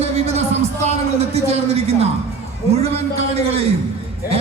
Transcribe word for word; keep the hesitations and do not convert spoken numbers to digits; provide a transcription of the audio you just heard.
വിവിധ സംസ്ഥാനങ്ങളിൽ എത്തിച്ചേർന്നിരിക്കുന്ന മുഴുവൻ കാണികളെയും.